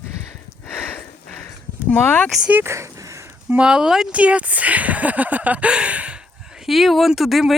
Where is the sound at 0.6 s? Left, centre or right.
Centre.